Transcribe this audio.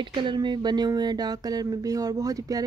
Colour में भी बने हुए हैं, डार्क कलर में भी, और बहुत ही प्यारे।